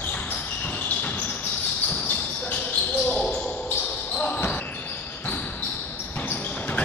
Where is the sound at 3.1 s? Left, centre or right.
Left.